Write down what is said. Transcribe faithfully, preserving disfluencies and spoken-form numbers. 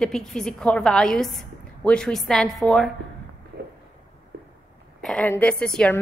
The Peak Physique core values, which we stand for. And this is your